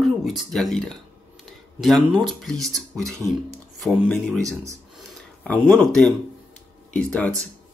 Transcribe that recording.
With their leader. They are not pleased with him for many reasons. And one of them is that